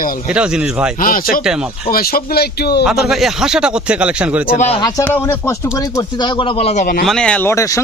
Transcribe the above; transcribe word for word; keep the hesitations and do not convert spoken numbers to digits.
এটাও জিনিস ভাই, হ্যাঁ, প্রত্যেকটাই মাল। ও ভাই, সবগুলো একটু আতর ভাই, এই হাসাটা কোথেকে কালেকশন করেছেন ও ভাই, ভাই? হাসাটা অনেক কষ্ট করেই করছি, তাই ওটা বলা যাবে না। মানে লটের সঙ্গে।